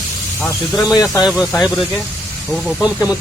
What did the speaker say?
ಆ ಸಿದ್ದರಾಮಯ್ಯ ಸಾಹೇಬರಿಗೆ, ಉಪಮುಖ್ಯಮಂತ್ರಿ.